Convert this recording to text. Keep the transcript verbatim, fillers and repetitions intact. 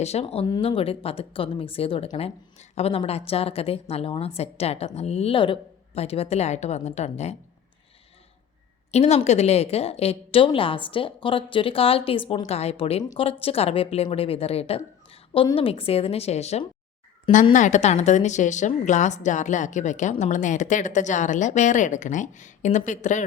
ശേഷം ഒന്നും കൂടി പതുക്കെ ഒന്ന് മിക്സ് ചെയ്ത് കൊടുക്കണേ. അപ്പോൾ നമ്മുടെ അച്ചാറൊക്കെ ദേ നല്ലോണം സെറ്റായിട്ട് നല്ലൊരു പരുവത്തിലായിട്ട് വന്നിട്ടുണ്ട്. ഇനി നമുക്കിതിലേക്ക് ഏറ്റവും ലാസ്റ്റ് കുറച്ചൊരു കാൽ ടീസ്പൂൺ കായപ്പൊടിയും കുറച്ച് കറിവേപ്പിലയും കൂടി വിതറിയിട്ട് ഒന്ന് മിക്സ് ചെയ്തതിന് ശേഷം നന്നായിട്ട് തണുത്തതിന് ശേഷം ഗ്ലാസ് ജാറിലാക്കി വെക്കാം. നമ്മൾ നേരത്തെ എടുത്ത ജാറിൽ വേറെ എടുക്കണേ. ഇന്നിപ്പോൾ ഇത്രയേ.